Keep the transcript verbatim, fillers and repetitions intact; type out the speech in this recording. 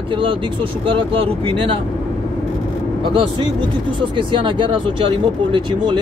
Kerla dikso šukara kla rupinena. Akla sui buti tu soske siana gera razočarimo povlečimo.